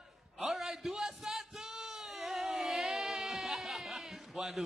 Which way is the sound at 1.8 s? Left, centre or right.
Centre.